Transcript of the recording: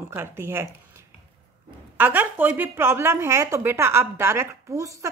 करती है। अगर कोई भी प्रॉब्लम है तो बेटा आप डायरेक्ट पूछ सकते।